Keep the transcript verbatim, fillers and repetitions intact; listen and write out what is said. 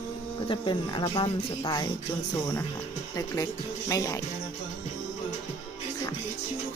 ก็จะเป็นอัลบั้มสไตล์จุนโซนะคะ เล็กๆ ไม่ใหญ่ ค่ะ